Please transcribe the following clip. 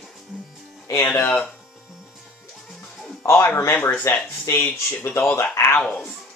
And, all I remember is that stage with all the owls.